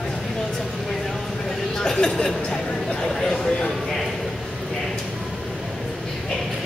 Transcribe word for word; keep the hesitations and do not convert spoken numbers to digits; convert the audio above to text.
You want something way down? I can't breathe.